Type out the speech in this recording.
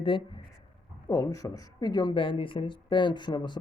Olmuş olur. Videomu beğendiyseniz beğen tuşuna basıp